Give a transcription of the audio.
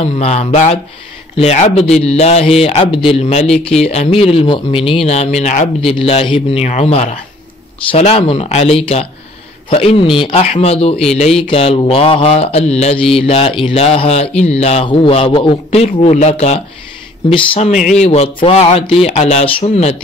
أما بعد، لعبد الله عبد الملك أمير المؤمنين من عبد الله بن عمر، سلام عليك، فإني أحمد إليك الله الذي لا إله إلا هو، وأقر لك بالسمع والطاعة على سنة.